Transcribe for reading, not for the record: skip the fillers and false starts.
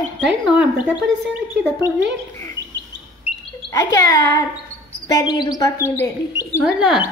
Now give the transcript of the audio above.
Tá enorme, tá até aparecendo aqui, dá pra ver. Aqui a pelinha do papinho dele. Olha.